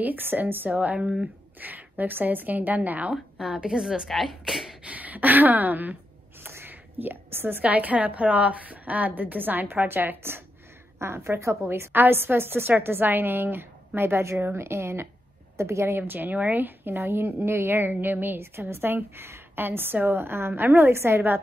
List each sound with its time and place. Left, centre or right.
0.0 s a woman's voice: right
0.7 s a woman's voice: right
3.3 s a woman's voice: centre
4.1 s speech: centre
4.8 s a woman's voice: right
6.4 s a sound: right
7.6 s a woman's voice: right
12.0 s a woman's voice: right
16.0 s a woman's voice: right